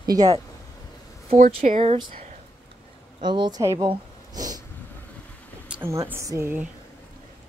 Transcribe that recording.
You got 4 chairs, a little table, and let's see.